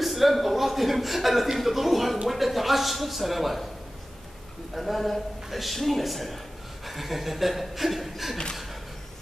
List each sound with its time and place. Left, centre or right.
0.0 s a man's voice: centre
4.7 s a man's voice: centre